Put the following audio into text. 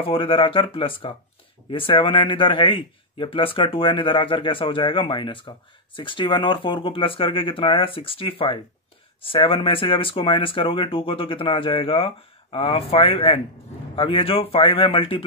4 इधर आकर प्लस का, ये 7n इधर है ही, ये प्लस का 2n इधर आकर कैसा हो जाएगा, माइनस का। 61 और 4 को प्लस करके कितना आया, 65। 7 में से जब इसको माइनस करोगे 2 को तो कितना आ जाएगा, 5n। अब ये जो 5 है मल्टीप्लाई।